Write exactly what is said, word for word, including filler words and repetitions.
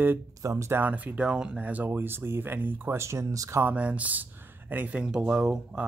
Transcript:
Thumbs down if you don't, and as always, leave any questions, comments, anything below. Uh,